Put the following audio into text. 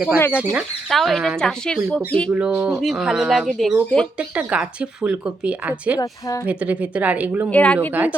পাচ্ছি না। তাও এটা চাষের কপি ফুলকপিগুলো খুবই ভালো লাগে দেখতে। প্রত্যেকটা গাছে ফুলকপি আছে ভেতরে ভেতরে। আর এগুলো মূলো গাছ।